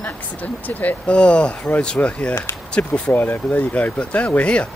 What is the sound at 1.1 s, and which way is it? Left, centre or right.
Speech, left.